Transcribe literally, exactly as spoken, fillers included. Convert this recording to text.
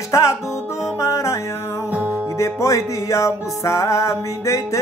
Estado do Maranhão. E depois de almoçar me deitei.